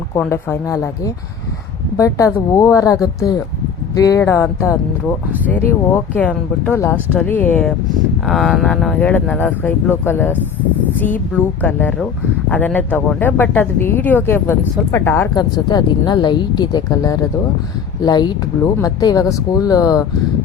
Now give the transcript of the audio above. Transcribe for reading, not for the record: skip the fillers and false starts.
ಅಂದ್ಕೊಂಡೆ ಫೈನಲಾಗಿ. ಬಟ್ ಅದು ಓವರ್ ಆಗುತ್ತೆ, ಬೇಡ ಅಂತ ಅಂದರು. ಸರಿ, ಓಕೆ ಅಂದ್ಬಿಟ್ಟು ಲಾಸ್ಟಲ್ಲಿ ನಾನು ಹೇಳಿದ್ನಲ್ಲ, sky blue colour, sea blue colour, ಅದನ್ನೇ ತೊಗೊಂಡೆ. ಬಟ್ ಅದು ವೀಡಿಯೋಗೆ ಬಂದು ಸ್ವಲ್ಪ ಡಾರ್ಕ್ ಅನಿಸುತ್ತೆ, ಅದು ಇನ್ನೂ ಲೈಟ್ ಇದೆ ಕಲರ್, ಅದು ಲೈಟ್ ಬ್ಲೂ. ಮತ್ತು ಇವಾಗ ಸ್ಕೂಲ್.